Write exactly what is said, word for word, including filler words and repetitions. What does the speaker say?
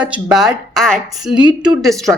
Such bad acts lead to destruction.